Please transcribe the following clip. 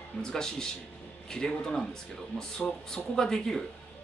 難しいし綺麗事なんですけど、そこができる。